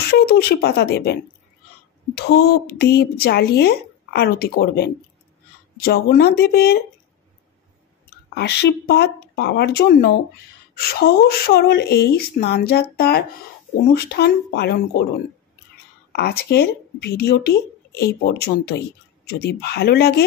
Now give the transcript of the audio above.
তুলসী পাতা দেবেন। ধূপ দীপ জ্বালিয়ে আরতি করবেন। জগন্নাথ দেবের আশীর্বাদ পাওয়ার জন্য সহজ সরল এই স্নানযাত্রার অনুষ্ঠান পালন করুন। আজকের ভিডিওটি এই পর্যন্তই। যদি ভালো লাগে।